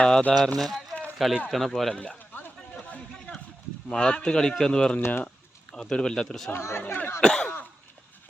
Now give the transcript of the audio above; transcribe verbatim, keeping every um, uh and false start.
സാധാരണ കളിക്കണ പോലല്ല. മഴത്ത് കളിക്കുക എന്ന് പറഞ്ഞാൽ അതൊരു വല്ലാത്തൊരു സംഭവം തന്നെ.